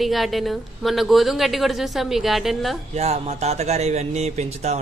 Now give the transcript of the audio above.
Garden మొన్న గోధుమ గడ్డి కూడా చూసాం మీ గార్డెన్ లో. యా, మా తాతగారు ఇవన్నీ పెంచుతా.